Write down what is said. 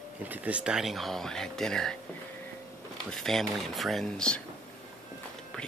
Into this dining hall and had dinner with family and friends. Pretty